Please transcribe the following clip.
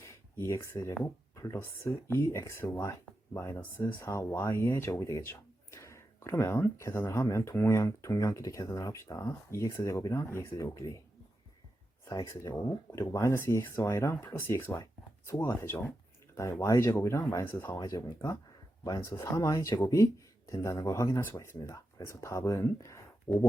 2x제곱 플러스 2xy 마이너스 4y의 제곱이 되겠죠. 그러면 계산을 하면 동류항끼리 계산을 합시다. 2x제곱이랑 2x제곱끼리 4x제곱, 그리고 마이너스 2xy랑 플러스 2xy 소거가 되죠. 그 다음에 y제곱이랑 마이너스 4y제곱이니까 마이너스 3y제곱이 된다는 걸 확인할 수가 있습니다. 그래서 답은 5번.